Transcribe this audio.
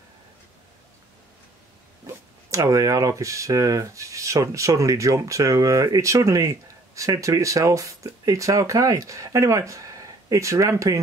Oh, there you are, like it's suddenly jumped to, it suddenly said to itself, it's okay. Anyway, it's ramping.